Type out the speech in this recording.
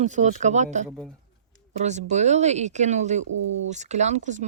Солодковата. Зробили? Розбили і кинули у склянку з.